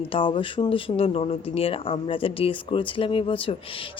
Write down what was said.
তাও আবার সুন্দর সুন্দর ননদিনী। আর আমরা যা ড্রেস করেছিলাম এবছর।